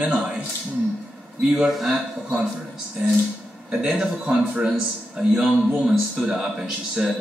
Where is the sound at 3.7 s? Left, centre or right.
Centre.